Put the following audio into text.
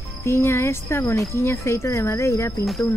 Tiña esta bonequiña feita de madeira, pintou.